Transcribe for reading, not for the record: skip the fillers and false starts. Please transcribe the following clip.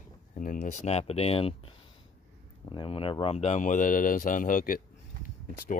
And then just snap it in. And then whenever I'm done with it, I just unhook it and store.